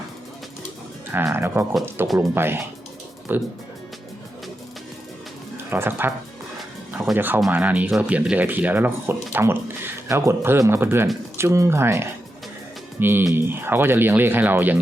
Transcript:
แล้วก็กดตกลงไป ปึ๊บ รอสักพัก เขาก็จะเข้ามาหน้านี้ก็เปลี่ยนเป็นเลข IP แล้วแล้วเราก็กดทั้งหมด แล้วกดเพิ่มครับเพื่อนๆ จุ้งให้ นี่เขาก็จะเรียงเลขให้เราอย่าง